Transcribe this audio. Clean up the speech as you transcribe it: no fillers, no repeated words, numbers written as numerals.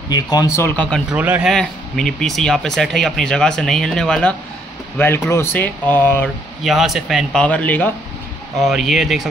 ये कंसोल का कंट्रोलर है, मिनी पीसी यहाँ पे सेट है, ये अपनी जगह से नहीं हिलने वाला वेलक्रो से, और यहाँ से फ़ैन पावर लेगा। और ये देख सकते।